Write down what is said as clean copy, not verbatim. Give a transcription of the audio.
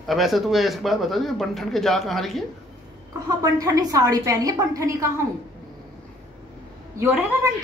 अब ऐसे तू एक बात बता दी, बंठन के जा कहाँ रही है? कहाँ बंठनी साड़ी पहनी है, बंठनी कहाँ हूँ? यो रहेगा।